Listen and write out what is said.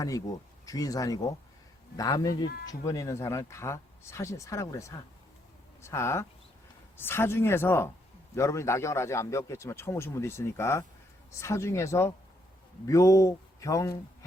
산이고 주인 산이고 남의 집 주변에 있는 산을 다 사라고 그래. 사. 사 중에서 여러분이 나경을 아직 안 배웠겠지만 처음 오신 분도 있으니까 사 중에서 묘경해.